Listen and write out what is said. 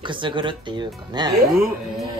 くすぐるっていうかね。